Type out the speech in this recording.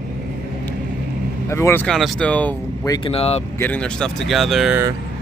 Everyone is kind of still waking up, getting their stuff together.